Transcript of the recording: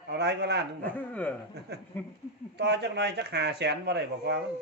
เอาหลายกว่าล้านหนึ่งบ่ เออ ต่อจักหน่อยจัก 500,000 บ่ได้บ่พ่อ มัน